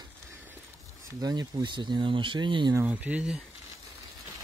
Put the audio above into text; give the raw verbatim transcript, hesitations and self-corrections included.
Сюда не пустят ни на машине, ни на мопеде.